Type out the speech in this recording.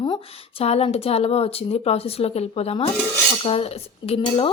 చాలా అంటే చాలా బాగా వచ్చింది. ప్రాసెస్లోకి వెళ్ళిపోదామా? ఒక గిన్నెలో.